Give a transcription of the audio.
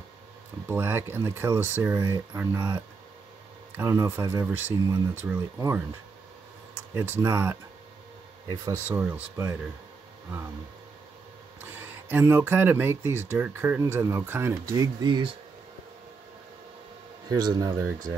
Black and the chelicerae are not, I don't know if I've ever seen one that's really orange. It's not a fossorial spider. And they'll kind of make these dirt curtains and they'll kind of dig these. Here's another example.